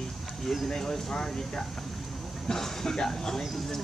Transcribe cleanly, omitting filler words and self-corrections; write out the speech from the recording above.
និយាយចំណេះអុយខ្វាគេចាក់ចំណេះ។